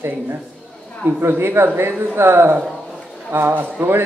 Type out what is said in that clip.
Tem, né? Inclusive, às vezes, as flores.